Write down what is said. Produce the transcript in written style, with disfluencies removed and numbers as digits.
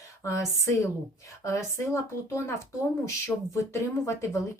Силу. Сила Плутона в тому, щоб витримувати великі.